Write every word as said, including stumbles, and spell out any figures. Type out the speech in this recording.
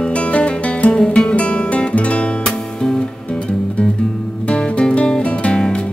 (no speech)